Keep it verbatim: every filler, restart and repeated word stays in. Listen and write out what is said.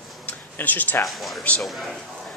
And it's just tap water, so.